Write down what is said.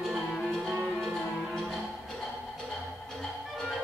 (no speech)